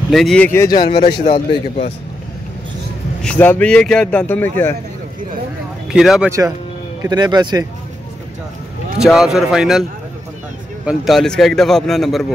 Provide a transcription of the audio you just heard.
नहीं जी, एक ये जानवर है शहजाद भाई के पास। शहजाद भाई, ये क्या है, दांतों में क्या है? खीरा बच्चा। कितने पैसे? 50 और फाइनल 45 का। एक दफ़ा अपना नंबर।